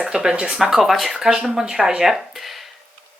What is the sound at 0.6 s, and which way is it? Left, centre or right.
A woman's voice, centre.